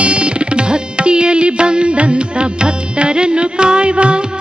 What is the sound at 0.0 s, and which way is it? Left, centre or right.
Music, right.